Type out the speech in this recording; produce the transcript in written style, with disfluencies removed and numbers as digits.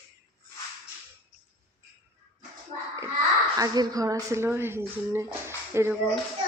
আগের ঘর আছিল এই জন্যে এরকম।